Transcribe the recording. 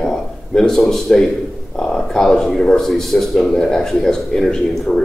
Minnesota State College and University system that actually has energy and career.